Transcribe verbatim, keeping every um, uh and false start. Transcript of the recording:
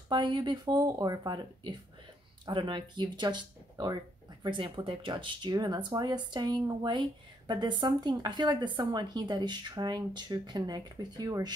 by you before, or if I, if I don't know if you've judged, or like for example, they've judged you and that's why you're staying away. But there's something, I feel like there's someone here that is trying to connect with you or